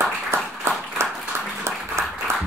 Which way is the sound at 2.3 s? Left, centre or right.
Right.